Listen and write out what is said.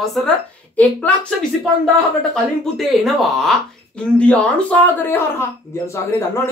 වසර 1,25,000කට කලින් පුතේ එනවා ඉන්දියානු සාගරය හරහා. ඉන්දියානු සාගරය දන්නව.